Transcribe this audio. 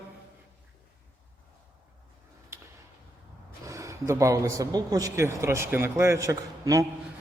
Добавилися буквочки, трошки наклеєчок. Ну,